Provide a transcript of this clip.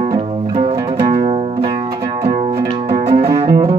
(no speech)